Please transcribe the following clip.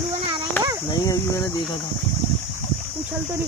बना रहे हैं? नहीं, अभी मैंने देखा था। उछल तो नहीं।